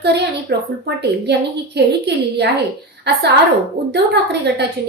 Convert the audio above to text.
तटकरे आणि प्रफुल्ल पटेल यांनी ही खेळी केलेली आहे, असा आरोप उद्धव ठाकरे गटाचे.